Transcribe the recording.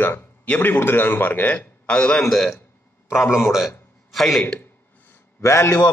எப்படி கொடுத்துருக்காங்கன்னு பாருங்க. அதுதான் இந்த ப்ராப்ளமோட highlight. Value.